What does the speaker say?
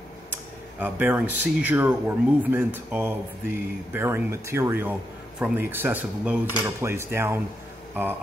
Bearing seizure or movement of the bearing material from the excessive loads that are placed down.